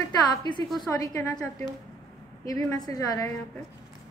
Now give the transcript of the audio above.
सकता है आप किसी को सॉरी कहना चाहते हो, ये भी मैसेज आ रहा है यहाँ पे।